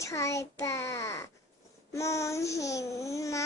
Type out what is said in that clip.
ชายป่า มองเห็น